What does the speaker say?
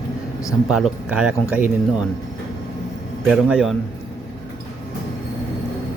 Sampalok kaya kong kainin noon. Pero ngayon,